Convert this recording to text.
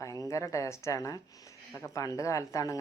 ഭയങ്കര ടേസ്റ്റാണ്. അതൊക്കെ പണ്ട് കാലത്താണ്.